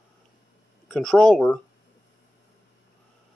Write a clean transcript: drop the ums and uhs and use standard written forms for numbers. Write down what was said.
controller.